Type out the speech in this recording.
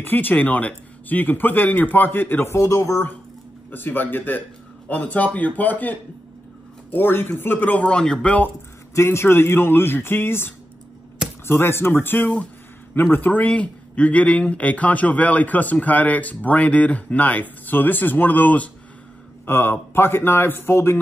Keychain on it. So you can put that in your pocket. It'll fold over. Let's see if I can get that on the top of your pocket, or you can flip it over on your belt to ensure that you don't lose your keys. So that's number two. Number three, you're getting a Concho Valley Custom Kydex branded knife. So this is one of those pocket knives, folding